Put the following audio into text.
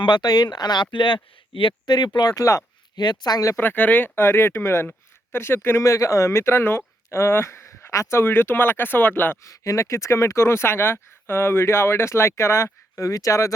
सांभाळता येईल आणि आपल्या एकतरी प्लॉटला हे चांगल्या प्रकारे रेट मिळेल. तर शेतकरी मित्रांनो, आजचा व्हिडिओ तुम्हाला कसा वाटला हे नक्कीच कमेंट करून सांगा. व्हिडिओ आवडल्यास लाईक करा. विचारायचा.